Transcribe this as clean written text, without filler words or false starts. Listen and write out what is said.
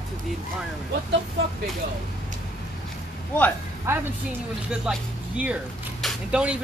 To the environment. What the fuck, Big O? What? I haven't seen you in a good, like, year. And don't even